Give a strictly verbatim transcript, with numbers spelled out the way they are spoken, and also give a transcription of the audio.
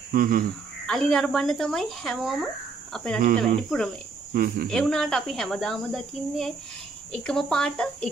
හ්ම් හ්ම්. අලි නරඹන්න තමයි හැමෝම අපේ රටට වැඩිපුරම එන්නේ. හ්ම් හ්ම්. ඒ වුණාට අපි හැමදාම දකින්නේ එකම පාට.